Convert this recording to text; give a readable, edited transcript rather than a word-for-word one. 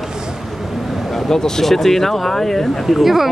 Ja, dat is Er zitten hier nou haaien in? Jeroen.